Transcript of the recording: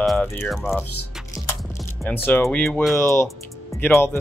The earmuffs. And so we will get all this.